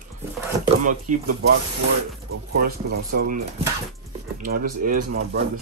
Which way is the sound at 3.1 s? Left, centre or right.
Right.